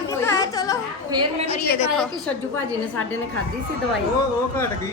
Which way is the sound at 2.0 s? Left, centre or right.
Centre.